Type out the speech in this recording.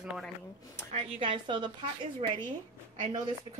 Know what I mean. All right, you guys, so the pot is ready. I know this because